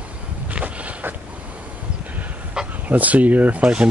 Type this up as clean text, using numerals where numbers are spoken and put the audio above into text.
Let's see here if I can